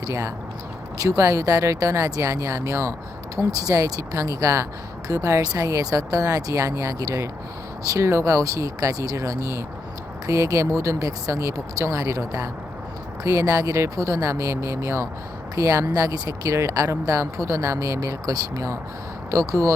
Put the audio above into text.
규가 유다를 떠나지 아니하며 통치자의 지팡이가 그 발 사이에서 떠나지 아니하기를 실로가 오시기까지 이르러니 그에게 모든 백성이 복종하리로다. 그의 나귀를 포도나무에 매며 그의 암나귀 새끼를 아름다운 포도나무에 맬 것이며 또 그.